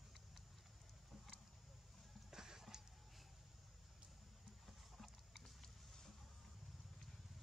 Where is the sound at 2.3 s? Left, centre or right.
Centre.